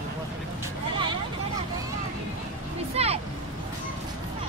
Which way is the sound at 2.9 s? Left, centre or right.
Centre.